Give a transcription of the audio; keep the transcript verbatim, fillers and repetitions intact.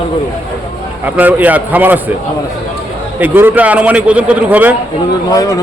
আপনার ইয়া খামার আছে? এই গরুটা আনুমানিক ওজন কতটুকু হবে? নয়।